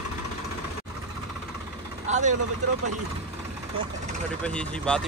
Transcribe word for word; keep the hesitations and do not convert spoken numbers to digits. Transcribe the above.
آہ دیکھ لو مترو پہی۔ ساڈی پہی سی بات۔